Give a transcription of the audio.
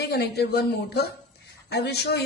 Connected one motor. I will show you.